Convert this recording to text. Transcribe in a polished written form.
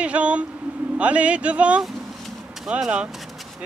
Les jambes. Allez, devant. Voilà.